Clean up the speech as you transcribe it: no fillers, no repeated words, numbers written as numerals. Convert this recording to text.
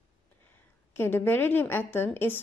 Okay, the beryllium atom is